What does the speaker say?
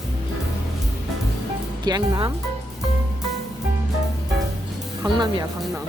강남? 강남이야, 강남.